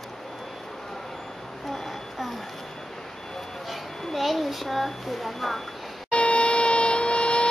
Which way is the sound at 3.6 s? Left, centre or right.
Centre.